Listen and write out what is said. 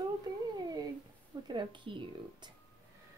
So big. Look at how cute.